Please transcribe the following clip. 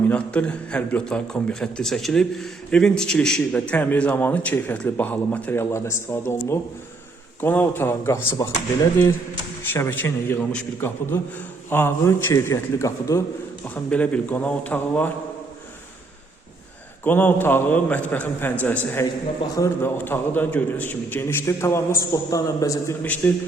Laminatdır. Hər bir otağa kombi xətti çəkilib. Evin tikilişi və təmiri zamanı keyfiyyətli, bahalı materiallardan istifadə olunub. Qonaq otağının qapısı baxın belədir. Şəbəkə ilə yığılmış bir qapıdır. Ağır, keyfiyyətli qapıdır. Baxın, belə bir qonaq otağı var. Qonaq otağı mətbəxin pəncərəsi həyətinə baxır və otağı da gördüyünüz kimi genişdir. Tavanda spotlarla bəzədilmişdir.